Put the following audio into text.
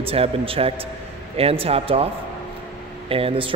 Have been checked and topped off, and this